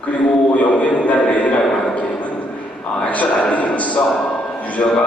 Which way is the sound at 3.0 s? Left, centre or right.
Left.